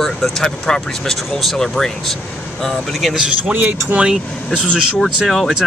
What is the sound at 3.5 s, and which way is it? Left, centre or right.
Speech, right.